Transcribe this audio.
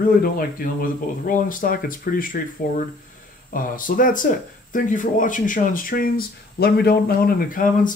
Really don't like dealing with it, but with rolling stock, it's pretty straightforward. So that's it. Thank you for watching Sean's Trainz. Let me know down in the comments.